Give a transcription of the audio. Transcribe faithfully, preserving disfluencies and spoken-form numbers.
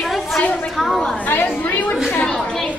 I agree with you.